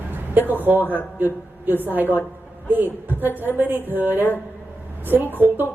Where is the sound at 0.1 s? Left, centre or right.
Right.